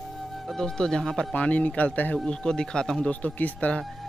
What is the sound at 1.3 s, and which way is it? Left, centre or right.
Speech, left.